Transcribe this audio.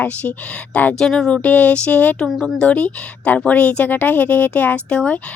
আসি। তার জন্য রোডে এসে টুমটুম ধরি, তারপরে এই জায়গাটা হেঁটে হেঁটে আসতে হয়।